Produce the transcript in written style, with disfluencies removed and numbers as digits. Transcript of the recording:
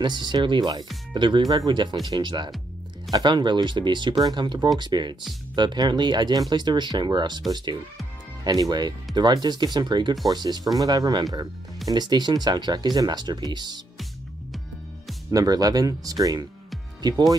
Necessarily like, but the re-ride would definitely change that. I found Railers to be a super uncomfortable experience, but apparently I didn't place the restraint where I was supposed to. Anyway, the ride does give some pretty good forces from what I remember, and the station soundtrack is a masterpiece. Number 11, Scream. People always